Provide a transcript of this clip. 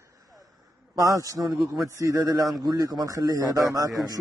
ما عرفت شنو نقول لكم. هذا السيد هذا اللي غنقول لكم غنخليه يهضر معكم.